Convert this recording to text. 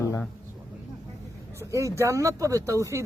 এই জান্নাত পাবে তাওহীদ।